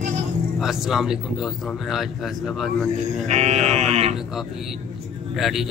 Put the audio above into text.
अस्सलाम वालेकुम दोस्तों, मैं आज फैसलाबाद मंडी में हूँ। यहाँ मंडी में काफ़ी टैडी।